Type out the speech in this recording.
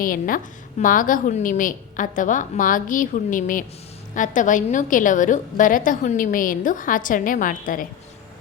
ಮಾಘ ಹುಣ್ಣಿಮೆ ಅಥವಾ ಮಾಘಿ ಹುಣ್ಣಿಮೆ ಅಥವಾ ಇನ್ನೂ ಕೆಲವರು ಭರತ ಹುಣ್ಣಿಮೆ ಎಂದು ಆಚರಣೆ ಮಾಡ್ತಾರೆ.